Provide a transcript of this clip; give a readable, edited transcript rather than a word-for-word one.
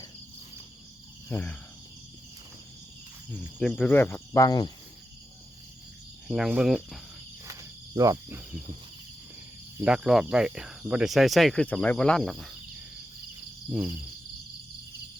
เต็มไปด้วยผักปัง นั่งเบิ่ง รอบ ดักรอบไว้บ่ได้ใส่คือสมัยโบราณหรอก